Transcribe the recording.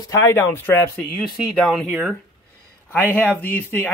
Tie down straps that you see down here, I have these things.